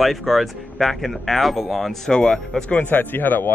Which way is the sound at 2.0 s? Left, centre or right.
Left.